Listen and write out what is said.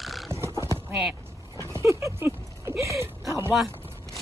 แหม ขำว่ะ